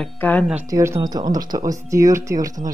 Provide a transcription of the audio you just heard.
Kannar tiortonoto onderto os diur.